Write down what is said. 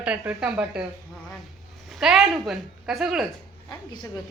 बटाट, टमाटर. हा. काय आणू पण का सगळंच? आणखी सगळं.